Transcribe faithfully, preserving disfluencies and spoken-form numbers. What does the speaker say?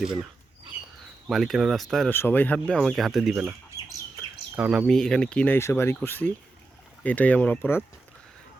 দিবে না। মালিকানা রাস্তা, এরা সবাই হাঁটবে, আমাকে হাঁটতে দিবে না। কারণ আমি এখানে কিনা এসে বাড়ি করছি, এটাই আমার অপরাধ।